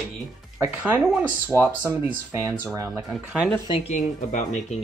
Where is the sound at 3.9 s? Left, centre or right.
Left.